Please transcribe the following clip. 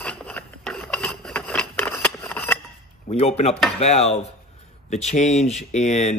When you open up this valve, the change in